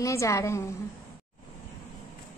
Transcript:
जा रहे हैं।